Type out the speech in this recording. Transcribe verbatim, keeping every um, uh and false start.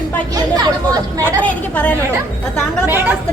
എന്താണ് മോശം? അത്രേ എനിക്ക് പറയാനുള്ളൂ. താങ്കളെ.